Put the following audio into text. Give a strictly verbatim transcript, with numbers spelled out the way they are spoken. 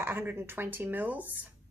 a hundred and twenty mils.